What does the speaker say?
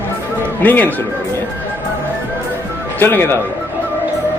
நீங்க என்ன சொல்ல போறீங்க? சொல்லுங்க ஏதாவது.